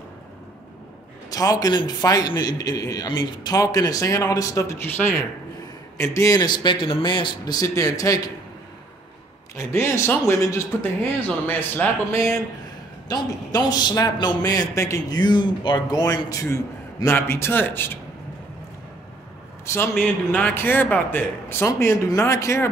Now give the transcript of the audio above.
Talking and fighting, talking and saying all this stuff that you're saying, and then expecting a man to sit there and take it. And then some women just put their hands on a man, slap a man. Don't slap no man thinking you are going to not be touched. Some men do not care about that. Some men do not care.